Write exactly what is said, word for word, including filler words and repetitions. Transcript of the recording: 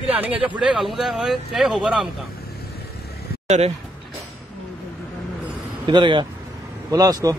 कितें आनी हेच्या फुडें घालूंक जाय हय तेंय खबर आहा आमकां. अरे किधर गया? बोला उसको.